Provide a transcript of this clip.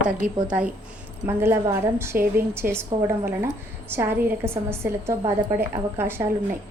తగ్గిపోతాయి. మంగళవారం షేవింగ్ చేసుకోవడం వలన శారీరక సమస్యలతో బాధపడే అవకాశాలున్నాయి.